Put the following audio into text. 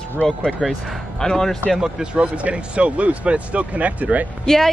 Real quick, Grace. I don't understand, look, this rope is getting so loose, but it's still connected, right? Yeah.